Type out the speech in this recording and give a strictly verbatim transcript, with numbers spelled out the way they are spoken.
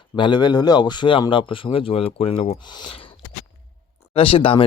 Valuable হলে অবশ্যই আমরা আপনার সঙ্গে যোগাযোগ করে নেব। সে দামের।